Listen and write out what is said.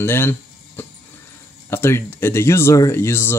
And then after the user use